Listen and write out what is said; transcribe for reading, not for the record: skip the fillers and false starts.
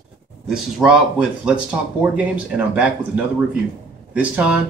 This is Rob with Let's Talk Board Games, and I'm back with another review. This time,